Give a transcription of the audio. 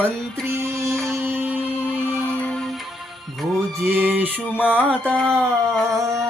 మంత్రీ భోజ్యేషు మాతా.